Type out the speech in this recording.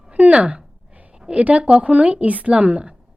না, এটা কখনোই ইসলাম না।